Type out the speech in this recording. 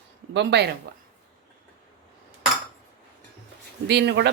బొంబాయి రవ్వ. దీన్ని కూడా.